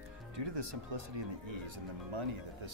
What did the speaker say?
Due to the simplicity and the ease and the money that this